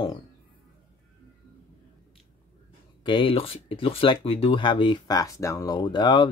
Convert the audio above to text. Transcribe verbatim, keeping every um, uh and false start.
Okay, looks it looks like we do have a fast download of